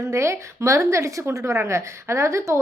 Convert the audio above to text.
இருந்தே மருந்து அடித்து கொண்டுட்டு வராங்க. அதாவது இப்போ.